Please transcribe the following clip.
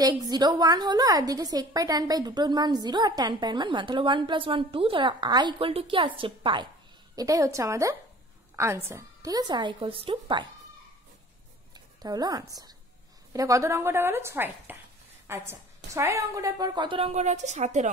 সেক 0 1 হলো, আর দিকে সেক পাই tan pi দুটোর মান 0 আর ট্যান পাইয়ের মান 1, তাহলে 1 + 1 2, তাহলে I equal to কি আসছে? পাই। এটাই হচ্ছে আমাদের আনসার, ঠিক আছে? I equals to পাই, এটা হলো আনসার। এটা কত অঙ্কটা গেল? ছয়েরটা। আচ্ছা, ছয়ের অঙ্কটার পর কত অঙ্কটা আছে? সাতের।